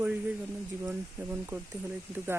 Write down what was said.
পরিবেশ বান্ধব জীবন যাপন করতে হলে কিন্তু।